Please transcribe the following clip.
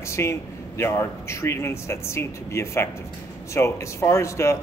Vaccine, there are treatments that seem to be effective. So as far as the